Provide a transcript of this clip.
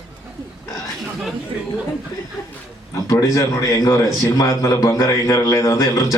ನಮ್ಮ ಪ್ರೊಡ್ಯೂಸರ್ ನೋಡಿ ಹೆಂಗವ್ರೆ, ಸಿನಿಮಾ ಆದ್ಮೇಲೆ ಬಂಗಾರ ಹಿಂಗಾರ ಎಲ್ಲ ಇದೆ ಅಂದ್ರೆ ಎಲ್ಲರೂ.